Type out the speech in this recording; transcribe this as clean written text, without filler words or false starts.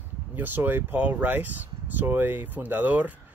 Yo soy Paul Rice, soy fundador.